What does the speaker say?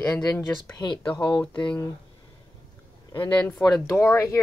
And then just paint the whole thing. And then for the door right here,